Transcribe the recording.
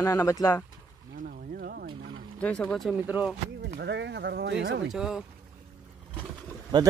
નાના બચલા જોઈ શકો છો મિત્રો, જોઈ શકો છો.